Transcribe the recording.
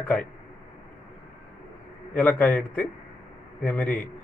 ஏலக்காய் எடுத்து இதேமாரி.